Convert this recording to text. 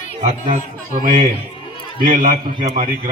આજના સમયે 2 લાખ રૂપિયા મારી.